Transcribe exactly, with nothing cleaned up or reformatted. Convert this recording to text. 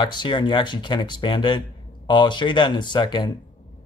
Here, and you actually can expand it. I'll show you that in a second.